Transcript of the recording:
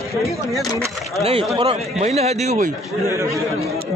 नहीं, और महीने है, देखो भाई।